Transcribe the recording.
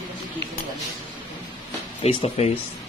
Face to face.